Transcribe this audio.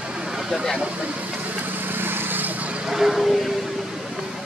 យកតែអានោះវិញ។